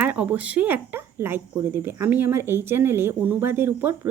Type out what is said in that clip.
আর অবশ্যই একটা লাইক করে দেবে। আমি আমার এই চ্যানেলে অনুবাদের উপর।